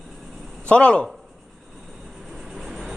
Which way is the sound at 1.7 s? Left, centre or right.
Centre.